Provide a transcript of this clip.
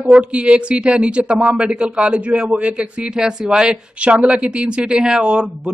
Coat की एक seat है। नीचे तमाम मेडिकल कॉलेज जो है वो एक एक सीट है, सिवाय शांगला की 3 सीटें हैं और